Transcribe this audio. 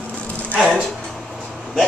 And